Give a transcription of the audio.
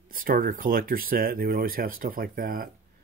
Starter collector set, and they would always have stuff like that.